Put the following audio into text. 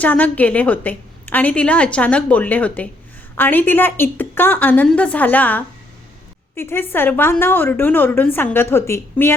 अचानक गेले होते आणि तिला अचानक बोलले होते आणि तिला इतका आनंद झाला, तिथे सर्वांना ओरडून ओरडून सांगत होती, मी.